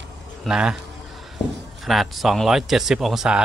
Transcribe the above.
นะ ขนาด 270 องศา